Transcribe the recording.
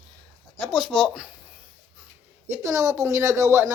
Tapos po, ito naman pong ginagawa.